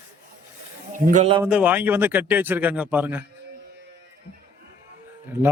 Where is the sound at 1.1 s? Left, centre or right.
Right.